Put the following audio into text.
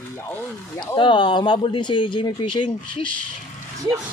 Ito, humabol din si Jimmy Fishing. Sheesh.